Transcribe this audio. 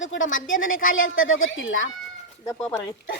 ಅದು ಕೂಡ ಮಧ್ಯಾಹ್ನನೇ ಖಾಲಿ ಆಗ್ತದೋ ಗೊತ್ತಿಲ್ಲ. ದಪ್ಪ.